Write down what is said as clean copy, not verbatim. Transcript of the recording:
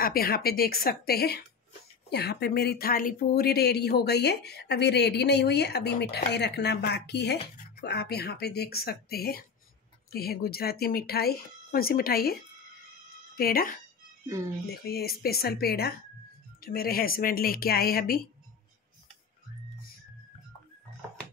आप यहाँ पे देख सकते हैं, यहाँ पे मेरी थाली पूरी रेडी हो गई है। अभी रेडी नहीं हुई है, अभी मिठाई रखना बाकी है। तो आप यहाँ पे देख सकते हैं, ये है गुजराती मिठाई। कौन सी मिठाई है? पेड़ा। देखो ये स्पेशल पेड़ा जो मेरे हस्बैंड लेके आए हैं अभी।